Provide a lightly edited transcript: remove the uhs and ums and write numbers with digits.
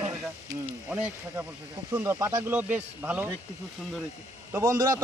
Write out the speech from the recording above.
অনেক শাখা প্রশাখা, খুব সুন্দর, পাতাগুলো বেশ ভালো, দেখতে খুব সুন্দর হয়েছে। তো বন্ধুরা।